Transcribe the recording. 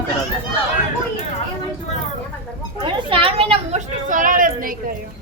કરાવે છે. મને શ્રાવણ મહિના મોસ્ટલી ફરાળ જ નહીં કર્યો.